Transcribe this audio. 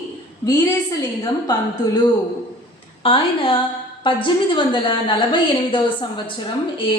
వీరేశలింగం పంతులు. ఆయన 1848వ సంవత్సరం.